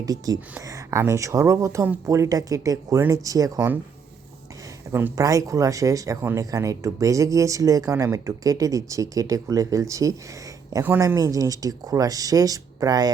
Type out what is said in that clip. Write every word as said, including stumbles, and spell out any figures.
এটি কি। আমি সর্বপ্রথম পলিটা কেটে খুলে নিচ্ছি। এখন এখন প্রায় খোলা শেষ। এখন এখানে একটু বেজে গিয়েছিল, এই কারণে আমি একটু কেটে দিচ্ছি, কেটে খুলে ফেলছি। এখন আমি এই জিনিসটি খোলা শেষ প্রায়।